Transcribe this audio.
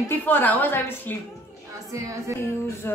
24 hours I will sleep. I use.